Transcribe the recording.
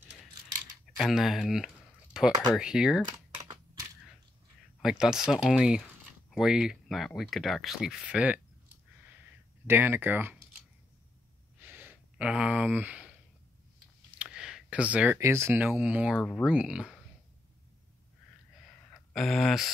And then put her here. Like, that's the only way that we could actually fit Danica. Because there is no more room.